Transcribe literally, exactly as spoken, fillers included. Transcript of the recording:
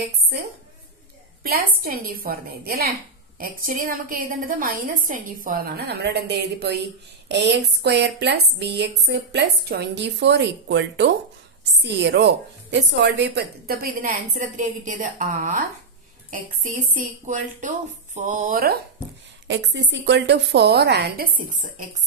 X plus twenty four എന്ന് എഴുതി അല്ലേ? ആക്ച്വലി നമുക്ക് എഴുതേണ്ടത് minus twenty four എന്നാണ്. നമ്മളിവിടെ എന്ത് എഴുതിപ്പോയി? A x square plus b x plus twenty four equal to zero. ഇത് സോൾവ് ചെയ്തപ്പോ ഇതിന് ആൻസർ എത്രയാണ് കിട്ടിയത്? R x is equal to four, x is equal to four and six. X.